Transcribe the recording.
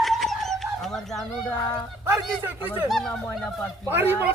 আমার জানুডা। আর কিসে কিসে? আমার সোনা ময়না পাখি। বাড়ি।